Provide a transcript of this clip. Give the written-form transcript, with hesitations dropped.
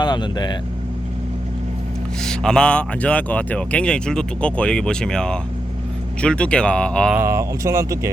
않았는데 아마 안전할 것 같아요. 굉장히 줄도 두껍고 여기 보시면 줄 두께가 엄청난 두께.